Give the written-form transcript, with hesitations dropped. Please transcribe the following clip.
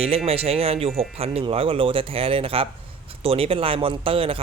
เลขไมล์ใช้งานอยู่ 6,100 กว่าโลแท้ๆเลยนะครับ ตัวนี้เป็นลายมอนเตอร์นะครั